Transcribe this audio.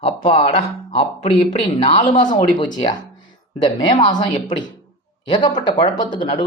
அப்பாடா, அப்படி இப்படி 4 மாதம் ஓடி போச்சியா. இந்த மே மாதம் எப்படி ஏகப்பட்ட குழப்பத்துக்கு நடுவில்.